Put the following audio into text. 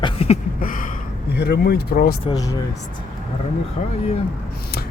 І гримить просто жесть. Громихає.